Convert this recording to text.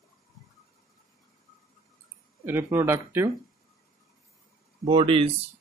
Reproductive bodies.